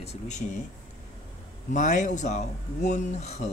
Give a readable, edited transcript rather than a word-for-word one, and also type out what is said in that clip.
ဆိုလို့ရှိရင် မိုင်းဥစ္စာ 温和။